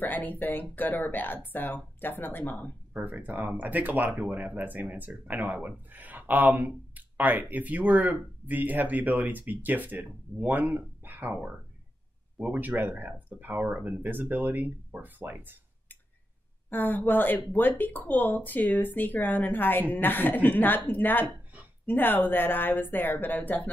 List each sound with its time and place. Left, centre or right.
0.0 s speech: left
2.9 s speech: right
12.5 s speech: right
14.0 s speech: right
16.7 s speech: left